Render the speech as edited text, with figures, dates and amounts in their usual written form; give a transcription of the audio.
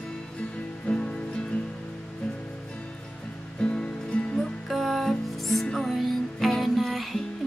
Woke up this morning and I